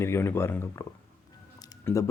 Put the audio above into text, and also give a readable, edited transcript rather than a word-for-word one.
பண்ணி பாருங்கள் ப்ரோ. இந்த.